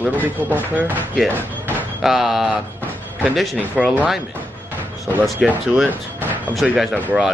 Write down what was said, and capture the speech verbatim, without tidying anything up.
Little League football player? Yeah. Uh, conditioning for alignment. So let's get to it. I'm showing you guys our garage.